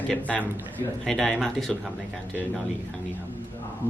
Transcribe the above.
เก็บแต้มให้ได้มากที่สุดครับในการเจอเกาหลีครั้งนี้ครับ